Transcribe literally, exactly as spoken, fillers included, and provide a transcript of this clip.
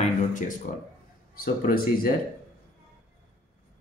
Find out చేసుకోవాలి. So procedure.